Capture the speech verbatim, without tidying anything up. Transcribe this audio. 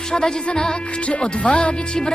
Dać znak, czy odwagi ci brak.